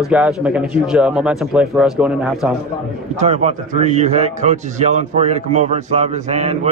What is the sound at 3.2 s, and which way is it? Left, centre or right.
A man's voice, right.